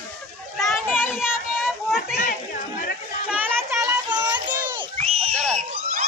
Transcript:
దాండేలియా boating చాలా చాలా బాగుంది.